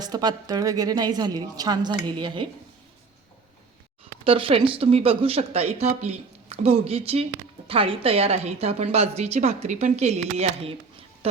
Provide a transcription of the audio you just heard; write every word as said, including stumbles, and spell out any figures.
जास्त पातळ वगैरे नाही झालेली, छान झालेली आहे. तर फ्रेंड्स, तुम्ही बघू शकता, इथं आपली भोगीची थाळी तयार आहे. इथं आपण बाजरीची भाकरी पण केलेली आहे.